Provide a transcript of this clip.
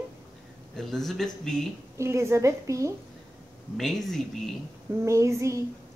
Elizabeth B. Elizabeth B. Maisie B. Maisie.